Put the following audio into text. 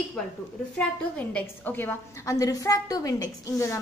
Equal to refractive index, ஓகேவா? அந்த refractive index இங்கே.